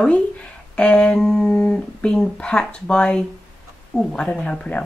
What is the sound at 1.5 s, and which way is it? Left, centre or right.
A woman's voice, left.